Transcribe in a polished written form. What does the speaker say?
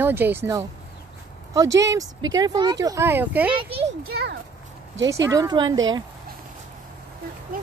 No, Jace, no. Oh, James, be careful with your eye, okay? Daddy, go. JC, don't run there.